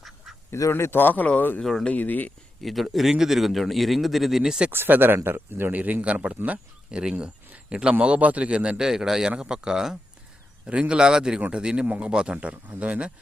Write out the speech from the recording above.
ఇది చూడండి తోకలో చూడండి, ఇది రింగ్ తిరిగింది చూడండి. ఈ రింగ్ తిరిగి దీన్ని సెక్స్ ఫెదర్ అంటారు. ఇది చూడండి, ఈ రింగ్ కనపడుతుందా? ఈ రింగ్ ఇట్లా మగబాతులకి ఏంటంటే ఇక్కడ వెనక పక్క రింగ్ లాగా తిరిగి ఉంటుంది, దీన్ని మొగబాతు అంటారు. అర్థమైందా?